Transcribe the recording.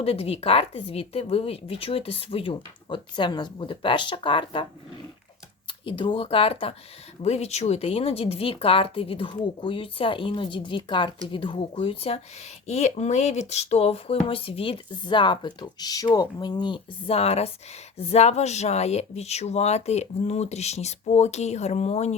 Буде дві карти, звідти ви відчуєте свою. От це в нас буде перша карта і друга карта. Ви відчуєте, іноді дві карти відгукуються, іноді дві карти відгукуються. І ми відштовхуємось від запиту, що мені зараз заважає відчувати внутрішній спокій, гармонію.